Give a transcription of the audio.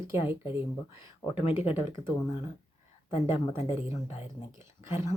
ആയി കഴിയുമ്പോൾ ഓട്ടോമാറ്റിക്കായിട്ട് അവർക്ക് തോന്നുകയാണ് തന്റെ അമ്മ തന്റെ അരികിലുണ്ടായിരുന്നെങ്കിൽ. കാരണം.